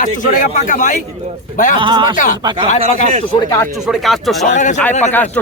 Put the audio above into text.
800 টাকা পাকা ভাই, ভাই 800 পাকা, আয় পাকা 800 টাকা, 800 টাকা, 800, আয় পাকা 800।